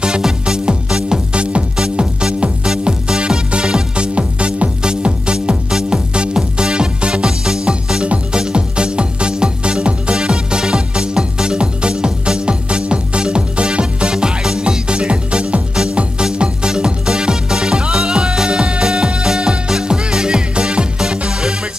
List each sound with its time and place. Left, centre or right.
0.0 s music: right